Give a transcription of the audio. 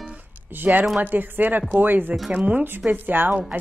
Gera uma terceira coisa que é muito especial. A